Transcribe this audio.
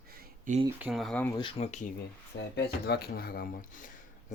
І кілограм вийшло ківі. Це 5,2 кілограма.